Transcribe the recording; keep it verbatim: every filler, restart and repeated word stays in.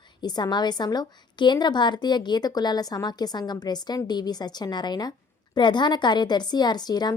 ఈ సమావేశంలో కేంద్ర భారతీయ గీత కులాల సమాఖ్య సంఘం ప్రెసిడెంట్ డివి సత్యనారాయణ, ప్రధాన కార్యదర్శి are Sriram.